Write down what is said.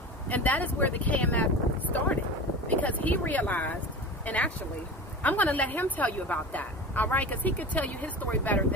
And that is where the KMF started, because he realized, and actually, I'm going to let him tell you about that, all right? Because he could tell you his story better than